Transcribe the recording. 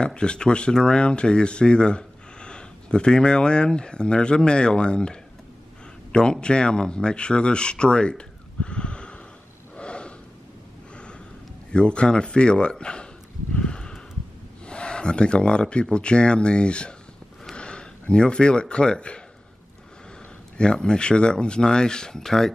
Yep, just twist it around till you see the female end, and there's a male end. Don't jam them. Make sure they're straight. You'll kind of feel it. I think a lot of people jam these, and you'll feel it click. Yep, make sure that one's nice and tight.